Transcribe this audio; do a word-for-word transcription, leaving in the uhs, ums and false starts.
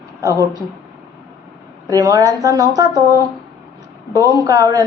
अहो, प्रेमळांचा नव्हता तो. डोमकावळ्या.